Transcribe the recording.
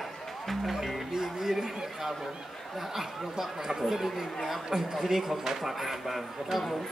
มีอย่างนี้ด้วยนะครับผมนะอ่ะเราพักผ่อน ครับผม สักนิดนึงนะครับ ทีนี้ขอฝากงานมาครับ ครับผม